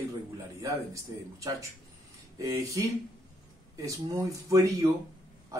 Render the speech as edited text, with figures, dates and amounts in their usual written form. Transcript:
Irregularidad en este muchacho. Gil es muy frío.